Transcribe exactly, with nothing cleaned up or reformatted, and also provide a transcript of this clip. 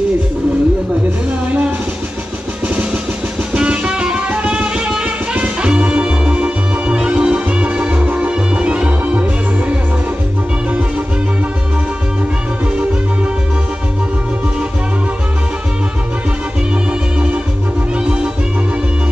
Estas melodías para que se vengan a bailar. Véngase, véngase.